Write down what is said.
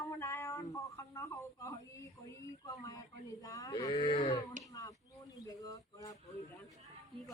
নাৰায়ণ প্ৰসন্ন হওক হৰি কৰি মায়াক নিজান মহিমা আপুনি বেগত কৰা পৰিত্ৰাণ। কি।